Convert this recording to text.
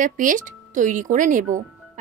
Paste তৈরি করে নেব।